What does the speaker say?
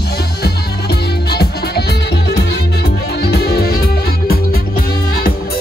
(no speech)